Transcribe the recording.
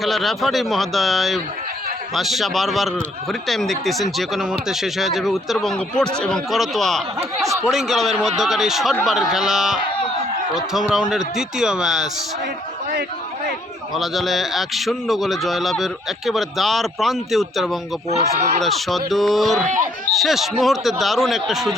খেলা রেফারি মহোদয় বাদশা বারবার ঘড়ির টাইম দেখতেছেন, যে কোনো মুহূর্তে শেষ হয়ে যাবে। উত্তরবঙ্গ স্পোর্টস এবং করতোয়া স্পোর্টিং ক্লাবের মধ্যকার এই শর্ট বারের খেলা, প্রথম রাউন্ডের দ্বিতীয় ম্যাচ। বলা চলে 1-0 গোলে জয়লাভের একেবারে দ্বার প্রান্তে উত্তরবঙ্গ স্পোর্টস বগুড়া সদর। শেষ মুহূর্তে দারুণ একটা সুযোগ।